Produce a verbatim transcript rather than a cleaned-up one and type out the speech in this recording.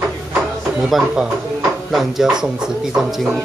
没办法让人家诵持地藏经。